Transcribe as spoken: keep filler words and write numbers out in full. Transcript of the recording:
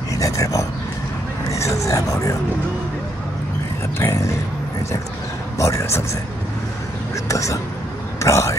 I ne treba, nisam se ja borio. I za penziju, i tako, borio sam se što sam pravo.